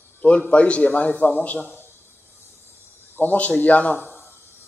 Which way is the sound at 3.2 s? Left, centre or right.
Left.